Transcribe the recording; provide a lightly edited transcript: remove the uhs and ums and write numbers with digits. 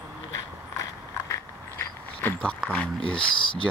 The background is just